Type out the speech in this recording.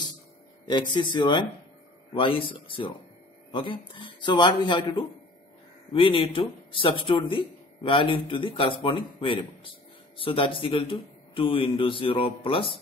X is 0 and y is 0. Okay, so what we have to do? We need to substitute the value to the corresponding variables. So that is equal to 2 into 0 plus.